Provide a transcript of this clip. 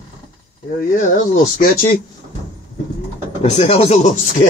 Hell yeah, that was a little sketchy. I said that was a little sketchy.